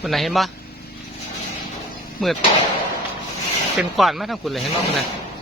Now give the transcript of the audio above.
คุณน่ะเห็นบ่ มืด เป็นก้อนมาทางคุณเลยเห็นบ่คุณน่ะ